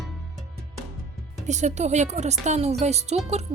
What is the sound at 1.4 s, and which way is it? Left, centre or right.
Speech, right.